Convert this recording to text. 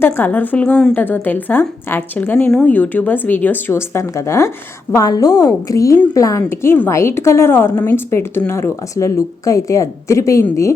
కలర్ఫుల్గా ఉంటుందో తెలుసా. యాక్చువల్గా నేను యూట్యూబర్స్ వీడియోస్ చూస్తాను కదా, వాళ్ళు గ్రీన్ ప్లాంట్కి white colour ornaments పెడుతున్నారు. అసలు లుక్ అయితే అద్దరిపోయింది.